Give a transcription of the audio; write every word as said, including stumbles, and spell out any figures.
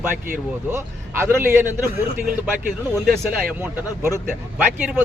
ಬಾಕಿ ಇರ್ಬೋದು. ಅದರಲ್ಲಿ ಏನಂದ್ರೆ ಮೂರು ತಿಂಗಳದ್ದು ಬಾಕಿ ಇದ್ರು ಒಂದೇ ಸಲ ಅಮೌಂಟ್ ಅನ್ನೋದು ಬರುತ್ತೆ. ಬಾಕಿ ಇರ್ಬೋದು.